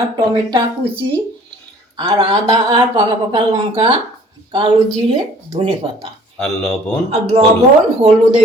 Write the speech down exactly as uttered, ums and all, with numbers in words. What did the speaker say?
Tomato কুচি আর আদা আর পাকা পাকা লঙ্কা, কালো জিরে, ধনে পাতা আর লবণ, আর লবণ, হলুদ।